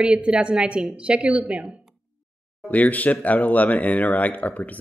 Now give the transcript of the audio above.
30th, 2019. Check your Loop mail. Leadership, Avid 11, and Interact are